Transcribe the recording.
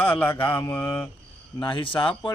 आला घाम. नाही सापड.